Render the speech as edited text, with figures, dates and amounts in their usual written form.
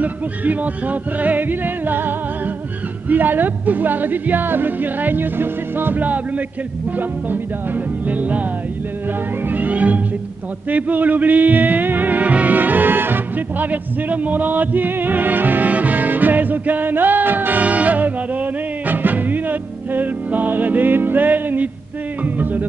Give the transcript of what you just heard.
Me poursuivant sans trêve, il est là. Il a le pouvoir du diable qui règne sur ses semblables. Mais quel pouvoir formidable, il est là, il est là. J'ai tout tenté pour l'oublier, j'ai traversé le monde entier, mais aucun homme ne m'a donné une telle part d'éternité. Je ne